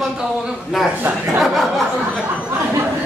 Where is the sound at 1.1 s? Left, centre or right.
Right.